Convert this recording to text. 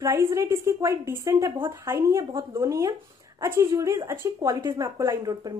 Price rate इसकी quite decent है, बहुत हाई नहीं है, बहुत लो नहीं है। अच्छी ज्वेलरीज, अच्छी क्वालिटीज में आपको लाइम रोड पर।